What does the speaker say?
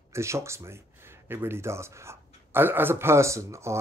It shocks me. It really does. As a person,